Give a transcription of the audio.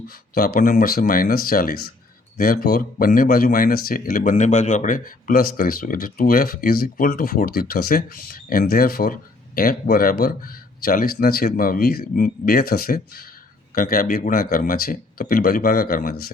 તો આપણને મળશે માઇનસ 40. ધેરફોર બંને બાજુ માઇનસ છે, એટલે બંને બાજુ આપણે પ્લસ કરીશું, એટલે 2F is equal to 40 થશે. And therefore F બરાબર 40ના છેદમાં 20 બે થશે, કારણ કે આ બે ગુણાકારમાં છે તો પેલી બાજુ ભાગાકારમાં જશે.